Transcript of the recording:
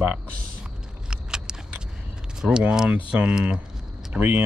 Box. Threw on some 3M.